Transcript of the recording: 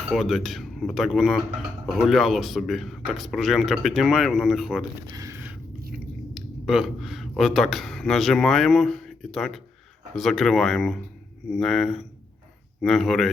Ходить, бо так воно гуляло собі. Так спружинка піднімає, воно не ходить. Отак нажимаємо і так закриваємо. Не горить.